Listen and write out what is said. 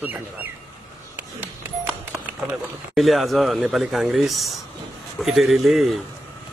धन्यवाद। हामीले आज नेपाली काङ्ग्रेस इटहरीले।